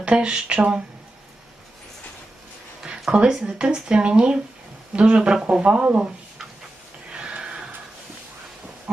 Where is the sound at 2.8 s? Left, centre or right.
Right.